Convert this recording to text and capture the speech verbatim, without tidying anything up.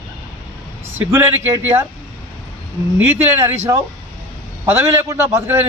సిగ్గులేని కేటీఆర్, నీతి లేని హరీష్ రావు, పదవి లేకుండా బతకలేని.